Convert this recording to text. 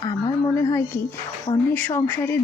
আমার মনে হয় কি, অন্যের সংসারে।